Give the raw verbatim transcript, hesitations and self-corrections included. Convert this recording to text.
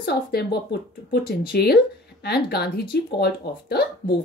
Of them were put, put in jail and Gandhiji called off the movement.